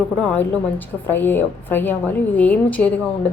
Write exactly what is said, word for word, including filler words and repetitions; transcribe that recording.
కూడా ఆయిల్లో మంచిగా ఫ్రై ఫ్రై అవ్వాలి. ఇది ఏమి చేదుగా ఉండదు.